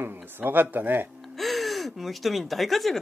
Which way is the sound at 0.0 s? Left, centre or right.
Right.